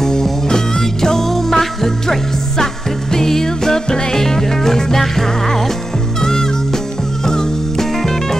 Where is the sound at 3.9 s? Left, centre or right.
Left.